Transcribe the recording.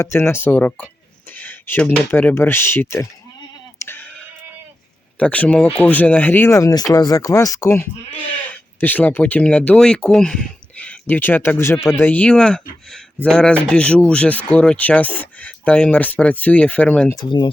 На 40, щоб не переборщити. Так що молоко вже нагріла, внесла закваску, пішла потім на дойку. Дівчаток вже подоїла. Зараз біжу, вже скоро час, таймер спрацює, фермент вносити.